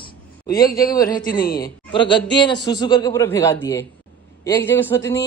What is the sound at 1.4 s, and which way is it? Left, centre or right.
Speech, left.